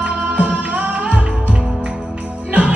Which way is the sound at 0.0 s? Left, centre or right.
Right.